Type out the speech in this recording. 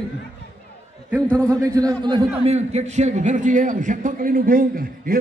Tenta novamente o levantamento, que é que chega? O Verdiel já toca ali no Gonga.